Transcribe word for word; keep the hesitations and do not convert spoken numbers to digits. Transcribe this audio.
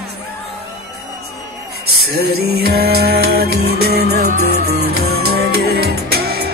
ಸರಿಯಾಗಿ ನೆನಪಿದೆ ನನಗೆ.